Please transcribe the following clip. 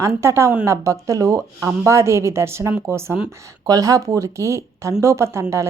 అంతటా ఉన్న భక్తులు అంబాదేవి దర్శనం కోసం కొల్హాపూర్కి తండోపతండాలు.